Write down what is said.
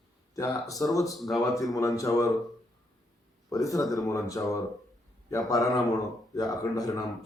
त्या सर्वच गावातील मुलांच्यावर, परिसरातील मुलांच्यावर या पारायणामुळं, या अखंड हरिनाम.